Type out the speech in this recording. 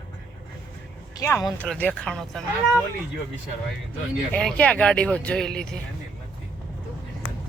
ક્યાં મંત્ર દેખાણો તને? ખોલી ગયો બિચારો આવીને જો ગેટ. એને ક્યાં ગાડી હોત જોઈ લીધી? એની નથી.